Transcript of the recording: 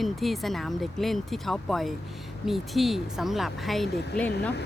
ที่สนามเด็กเล่นที่เขาปล่อยมีที่สำหรับให้เด็กเล่นเนาะ